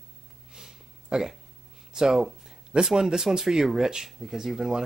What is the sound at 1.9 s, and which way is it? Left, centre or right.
Speech, centre.